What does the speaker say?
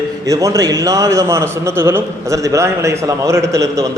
இது போன்ற எல்லா விதமான சுன்னத்துகளும் ஹஸரத் இப்ராஹிம் அலைஹிஸ்ஸலாம் அவரிடத்திலிருந்து.